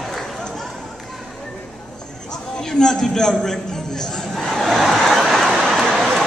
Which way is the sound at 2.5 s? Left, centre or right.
Centre.